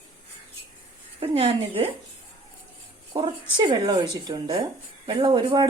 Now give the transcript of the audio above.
അപ്പം ഞാനിത് കുറച്ച് വെള്ളം ഒഴിച്ചിട്ടുണ്ട്. വെള്ളം ഒരുപാട്.